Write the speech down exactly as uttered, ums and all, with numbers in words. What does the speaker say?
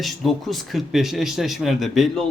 dokuz kırk beş eşleşmelerde belli oldu.